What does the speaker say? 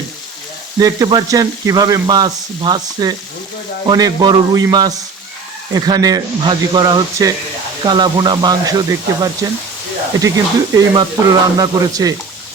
দেখতে পাচ্ছেন কিভাবে মাছ ভাজছে, অনেক বড় রুই মাছ এখানে ভাজি করা হচ্ছে। কালাভুনা মাংস দেখতে পাচ্ছেন, এটি কিন্তু এইমাত্র রান্না করেছে।